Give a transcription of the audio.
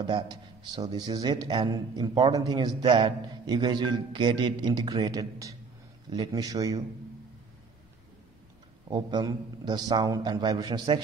That. So this is it, and important thing is that you guys will get it integrated. Let me show you. Open the sound and vibration section.